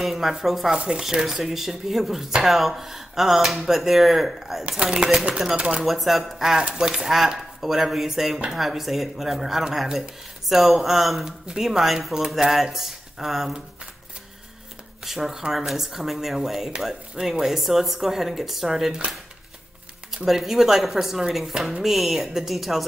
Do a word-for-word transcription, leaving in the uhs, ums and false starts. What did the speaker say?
My profile picture, so you should be able to tell. Um, but they're telling you to hit them up on WhatsApp, at WhatsApp, or whatever you say, however you say it, whatever. I don't have it. So um, be mindful of that. Um, I'm sure karma is coming their way. But anyway, so let's go ahead and get started. But if you would like a personal reading from me, the details